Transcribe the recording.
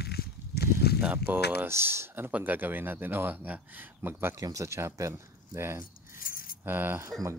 Tapos, ano pang gagawin natin? Oh, nga, mag-vacuum sa chapel. Then, mag